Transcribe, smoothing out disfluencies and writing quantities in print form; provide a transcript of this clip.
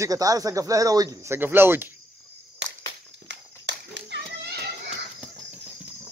تعالى سقف لها هنا واجري، سقف لها واجري.